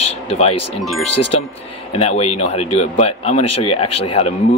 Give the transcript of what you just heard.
device into your system, and that way you know how to do it. But I'm going to show you actually how to move.